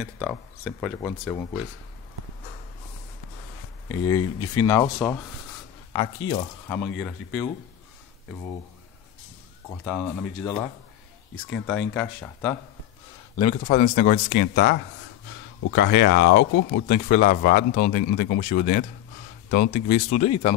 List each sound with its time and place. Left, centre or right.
0.0 s speech: centre
3.9 s speech: centre
9.8 s speech: centre
11.6 s speech: centre
13.4 s speech: left